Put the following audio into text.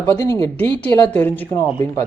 அதை பற்றி நீங்கள் டீட்டெயிலாக தெரிஞ்சுக்கணும் அப்படின்னு.